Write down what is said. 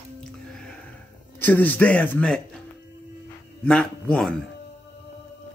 To this day, I've met not one,